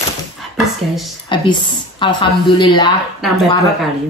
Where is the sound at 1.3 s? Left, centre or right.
Centre.